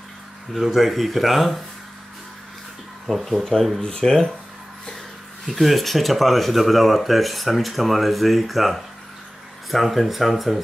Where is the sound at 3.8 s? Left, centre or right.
Centre.